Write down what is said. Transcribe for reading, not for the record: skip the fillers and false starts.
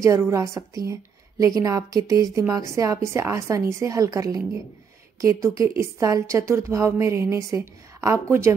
जरूर आ सकती हैं, लेकिन आपके तेज दिमाग से आप इसे आसानी से हल कर लेंगे। केतु के इस साल चतुर्थ भाव में रहने से आपको।